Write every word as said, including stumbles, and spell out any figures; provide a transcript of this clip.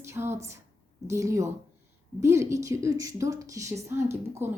Kağıt geliyor. bir, iki, üç, dört kişi sanki bu konu.